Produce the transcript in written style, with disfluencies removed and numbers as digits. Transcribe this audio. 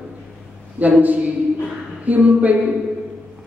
仁慈、謙卑。